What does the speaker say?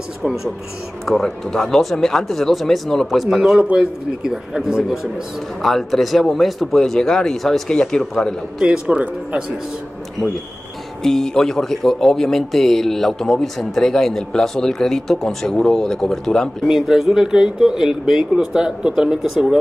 Con nosotros. Correcto. Antes de 12 meses no lo puedes pagar. No lo puedes liquidar antes de 12 meses. Al 13avo mes tú puedes llegar y sabes que ya quiero pagar el auto. Es correcto, así es. Muy bien. Y oye, Jorge, obviamente el automóvil se entrega en el plazo del crédito con seguro de cobertura amplia. Mientras dure el crédito, el vehículo está totalmente asegurado.